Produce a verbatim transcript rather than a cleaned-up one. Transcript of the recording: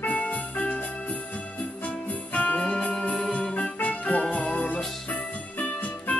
Oh, Quarrelous.